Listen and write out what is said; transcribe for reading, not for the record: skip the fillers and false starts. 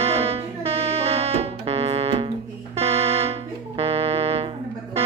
Narinig ko ako, nag-usap kami ni Baby. Sabi ko, "Pupunta ka na ba doon?"